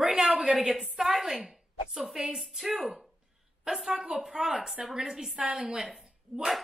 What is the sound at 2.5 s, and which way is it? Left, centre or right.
A woman's voice, centre.